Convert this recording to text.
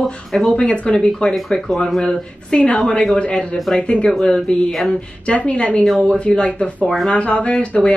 I'm hoping it's going to be quite a quick one. We'll see now when I go to edit it, but I think it will be. And definitely let me know if you like the format of it, the way